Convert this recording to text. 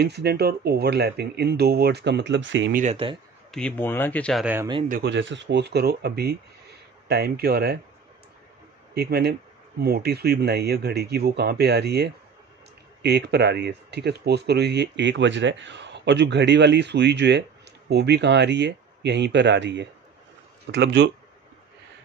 Incident और overlapping, इन दो words का मतलब सेम ही रहता है। तो ये बोलना क्या चाह रहा है हमें, देखो जैसे सपोज करो अभी टाइम क्या हो रहा है, एक मैंने मोटी सुई बनाई है घड़ी की, वो कहाँ पे आ रही है, एक पर आ रही है, ठीक है। सपोज करो ये 1 बज रहा है और जो घड़ी वाली सुई जो है वो भी कहाँ आ रही है, यहीं पर आ रही है। मतलब जो